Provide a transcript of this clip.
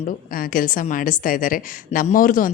ಕೆಲಸ ಮಾಡಿಸ್ತಾ ಇದ್ದಾರೆ ನಮ್ಮವ್ರದ್ದು.